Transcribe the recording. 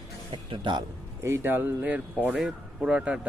একটা ডাল, এই ডালের পরে পুরাটা।